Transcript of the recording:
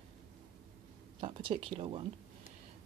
That particular one.